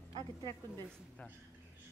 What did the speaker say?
Аке, тряпканы бересиң. Да.